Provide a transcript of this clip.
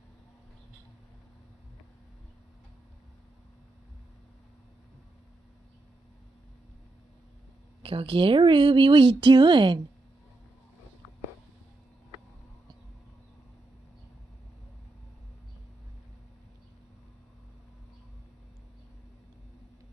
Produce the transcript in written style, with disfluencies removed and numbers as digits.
Go get her, Ruby. What are you doing?